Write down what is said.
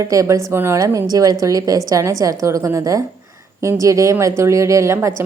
Table സ്പൂണോളം ഇഞ്ചി വെളുത്തുള്ളി പേസ്റ്റാണ് ചേർത്ത് കൊടുക്കുന്നത്. ഇഞ്ചിയുടെയും വെളുത്തുള്ളിയുടെയും എല്ലാം പച്ച